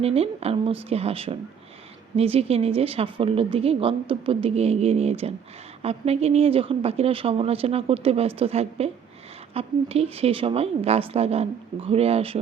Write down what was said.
নিন আর মুচকি হাসুন। নিজেকে নিজে সাফল্যের দিকে, গন্তব্যের দিকে এগিয়ে নিয়ে যান। আপনাকে নিয়ে যখন বাকিরা সমালোচনা করতে ব্যস্ত থাকবে, আপনি ঠিক সেই সময় গাছ লাগান, ঘুরে আসুন।